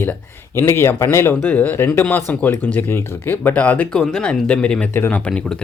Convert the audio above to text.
இன்றைக்கி என் பண்ணையில் வந்து 2 மாதம் கோழி குஞ்சுகள் இருக்குது. பட் அதுக்கு வந்து நான் இந்த மாரி மெத்தடை நான் பண்ணி கொடுக்குறேன்.